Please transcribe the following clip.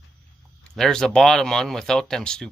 There's the bottom one without them stupid.